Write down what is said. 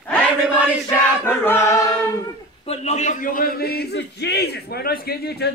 Everybody chaperone. But lock up your willies, it's Jesus when I skid you to.